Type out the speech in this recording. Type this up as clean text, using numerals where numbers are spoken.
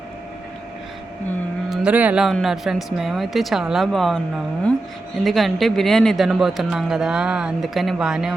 అందరూ ఎలా ఉన్నారు ఫ్రెండ్స్? మేమైతే చాలా బాగున్నాము. ఎందుకంటే బిర్యానీ తినబోతున్నాం కదా, అందుకని బాగానే.